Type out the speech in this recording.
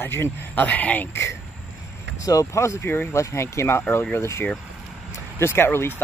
Legend of Hank. So, Paws of Fury, Legend of Hank came out earlier this year. Just got released.